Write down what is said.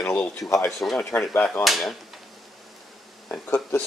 A little too high, so we're going to turn it back on again and cook this.